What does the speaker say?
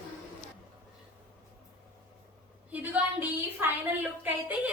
ఇదిగోండి final look అయితే.